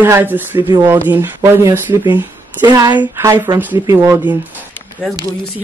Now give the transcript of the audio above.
Hi to Sleepy Waldin. Waldin, you're sleeping. Say hi. Hi from Sleepy Waldin. Let's go. You see.